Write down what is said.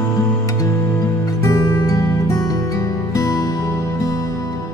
(no speech)